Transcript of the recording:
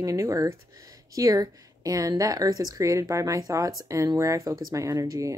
A new earth here, and that earth is created by my thoughts and where I focus my energy.